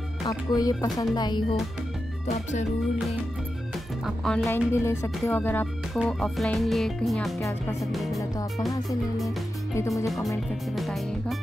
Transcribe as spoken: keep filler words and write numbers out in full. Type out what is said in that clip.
आपको ये पसंद आई हो तो आप ज़रूर लें। आप ऑनलाइन भी ले सकते हो, अगर आपको ऑफलाइन ये कहीं आपके आसपास अवेलेबल है तो आप वहाँ से ले लें, नहीं तो मुझे कमेंट करके बताइएगा।